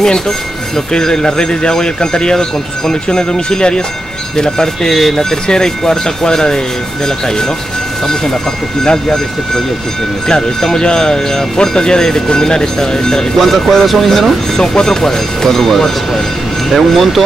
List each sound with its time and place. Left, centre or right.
0.9 s speech: centre
8.8 s speech: centre
13.4 s speech: centre
14.6 s speech: centre